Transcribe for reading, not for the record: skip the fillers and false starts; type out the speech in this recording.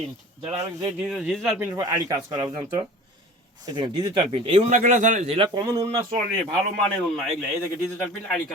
যারা যে digital print আড়ি কাজ করা, বুঝলেন তো? এই দেখেন ডিজিটাল প্রিন্ট। এই উন্নাগুলো যারা যেটা কমন উন্না চলে, ভালো মানের উন্না এগুলা। এই দেখেন ডিজিটাল প্রিন্ট আড়ি।